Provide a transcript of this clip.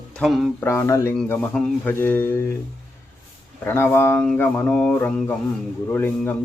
ప్రాణలింగమహం Bhaje. ప్రణవాంగమనోరంగం Gurulingam.